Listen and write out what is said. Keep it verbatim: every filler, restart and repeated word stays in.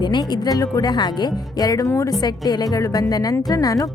ಇದರಲ್ಲೂ ಕೂಡ ಹಾಗೆ ಎರಡು ಮೂರು ಸೆಟ್ ಎಲೆಗಳು ಬಂದ ನಂತರ ನಾನು.